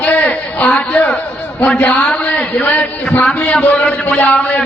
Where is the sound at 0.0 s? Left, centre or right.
Centre.